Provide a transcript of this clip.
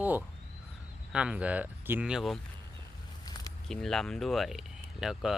ห้ำก็กินครับผม กินลำด้วย แล้วก็